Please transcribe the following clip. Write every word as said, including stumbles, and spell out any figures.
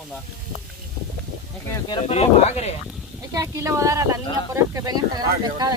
Es que yo quiero pero bagre. Es que aquí le voy a dar a la niña por eso que ven esta gran pescada.